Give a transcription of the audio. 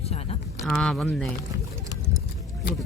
않아? 아, 맞네.